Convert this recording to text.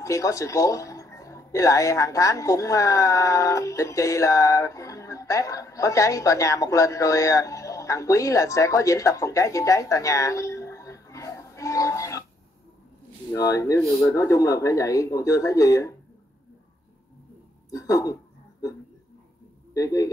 Khi có sự cố. Với lại hàng tháng cũng định kỳ là cũng test báo cháy tòa nhà một lần, rồi hàng quý là sẽ có diễn tập phòng cháy chữa cháy tòa nhà. Rồi nếu như nói chung là phải vậy, còn chưa thấy gì á. Cái.